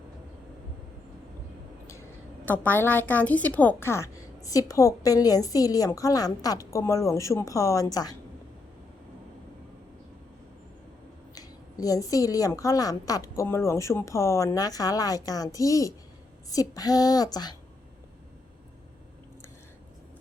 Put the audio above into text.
ต่อไปรายการที่ 16 ค่ะ 16 เป็นเหรียญสี่เหลี่ยมข้าวหลามตัดกรมหลวงชุมพรจ้ะ เหรียญสี่เหลี่ยมข้าวหลามตัดกรมหลวงชุมพรนะคะ รายการที่ 15 จ้ะ